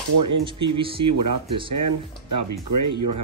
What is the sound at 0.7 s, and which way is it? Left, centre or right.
Speech, centre.